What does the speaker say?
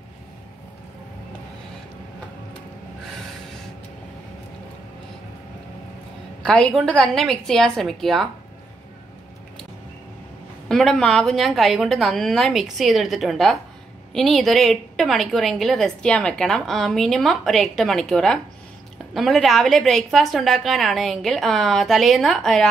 കൈകൊണ്ട് തന്നെ മിക്സ് ചെയ്യാൻ ശ്രമിക്കുക. നമ്മുടെ മാവ് ഞാൻ കൈകൊണ്ട് നന്നായി മിക്സ് ചെയ്തെടുത്തിട്ടുണ്ട്. ഇനി ഇതൊരു 8 മണിക്കൂറെങ്കിലും റെസ്റ്റ് ചെയ്യാൻ വെക്കണം. മിനിമം ഒരു 8 മണിക്കൂർ. നമ്മൾ രാവിലെ ബ്രേക്ക്ഫാസ്റ്റ് ഉണ്ടാക്കാനാണെങ്കിൽ തലേന്ന്.